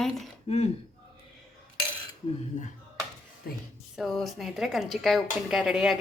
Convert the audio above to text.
ಹ್ಞೂ ಹ್ಞೂ. ಸೊ ಸ್ನೇಹಿತರೆ, ಕರ್ಜಿಕಾಯಿ ಉಪ್ಪಿನಕಾಯಿ ರೆಡಿ.